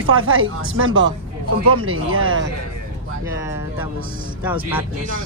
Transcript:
58 member from Bromley, yeah. Yeah, that was madness.